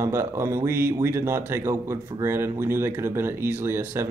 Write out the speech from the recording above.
But I mean, we did not take Oakwood for granted. We knew they could have been easily a 7.